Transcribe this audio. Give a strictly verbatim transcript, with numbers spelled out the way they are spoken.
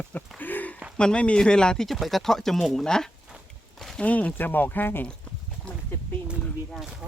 มันไม่มีเวลาที่จะไปกระเทาะจมูกนะ อืมจะบอกให้ มันจะไปมีเวลา